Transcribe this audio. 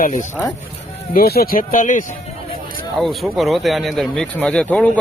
246. આવું સુપર હોતે આની અંદર મિક્સમાં છે થોડુંક.